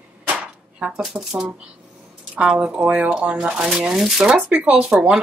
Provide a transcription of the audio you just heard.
Have to put some olive oil on the onions. The recipe calls for 1